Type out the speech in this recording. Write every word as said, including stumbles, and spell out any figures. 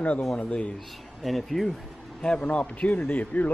Another one of these. And if you have an opportunity, if you're